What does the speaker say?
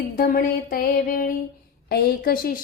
सिद्ध म्हणे तये वेळी ऐक.